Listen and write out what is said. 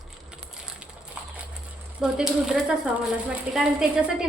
बहुतेक रुद्रच असावा मला असं वाटते, कारण त्याच्यासाठी.